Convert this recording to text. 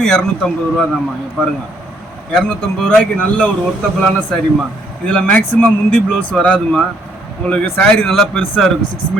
250 ரூபா தான்மா. இங்கே பாருங்கள், 250 ரூபாய்க்கு நல்ல ஒரு ஒர்த்தபிளான சாரிம்மா. இதில் மேக்ஸிமம் முந்தி ப்ளவுஸ் வராதுமா. உங்களுக்கு சாரி நல்லா பெருசாக இருக்கும். 6.